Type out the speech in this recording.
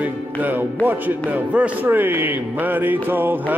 Now watch it now. Verse 3. Matty told